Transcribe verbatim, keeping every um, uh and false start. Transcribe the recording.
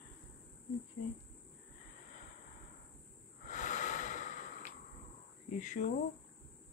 Okay. You sure?